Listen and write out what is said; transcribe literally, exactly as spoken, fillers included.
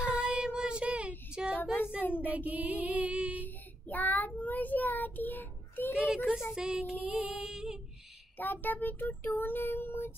मुझे जब जिंदगी याद मुझे आती है तेरे गुस्से की। टाटा भी तो तूने मुझे।